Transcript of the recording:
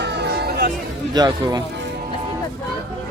Дякую вам.